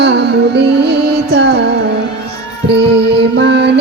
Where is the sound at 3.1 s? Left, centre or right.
Right.